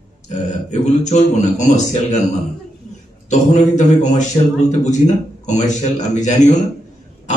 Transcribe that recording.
এগুলো চলবো না, কমার্শিয়াল গান বানান। তখনও কিন্তু আমি কমার্শিয়াল বলতে বুঝি না, কমার্শিয়াল আমি জানিও না।